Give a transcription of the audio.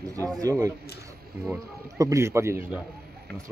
Здесь сделает. Вот. Поближе подъедешь, да.